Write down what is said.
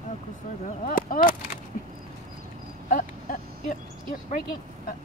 Oh, cool story, bro. Oh, oh. You're breaking.